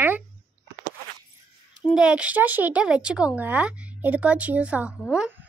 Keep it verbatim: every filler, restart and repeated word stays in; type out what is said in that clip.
இந்த எக்ஸ்ட்ரா ஷீட்டை வச்சுக்கோங்க, எதுக்காச்சும் யூஸ் ஆகும்.